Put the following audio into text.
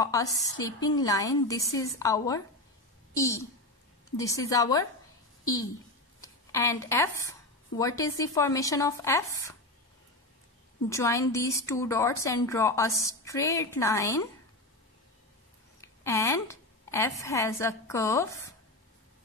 A sleeping line. This is our E. This is our E. And F, what is the formation of F? Join these two dots and draw a straight line, and F has a curve.